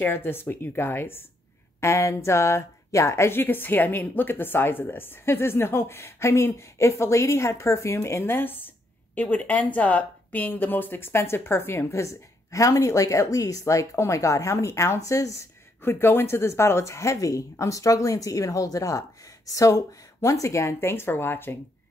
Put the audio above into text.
Share this with you guys. And yeah, as you can see, I mean, look at the size of this. There's no, I mean, if a lady had perfume in this, it would end up being the most expensive perfume, because how many, like at least like, oh my God, how many ounces would go into this bottle? It's heavy. I'm struggling to even hold it up. So once again, thanks for watching.